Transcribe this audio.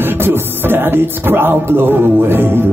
To stand its ground, blow away.